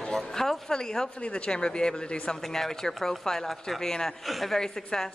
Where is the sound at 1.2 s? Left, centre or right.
Left.